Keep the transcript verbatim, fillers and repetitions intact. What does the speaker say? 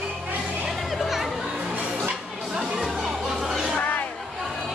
Smile.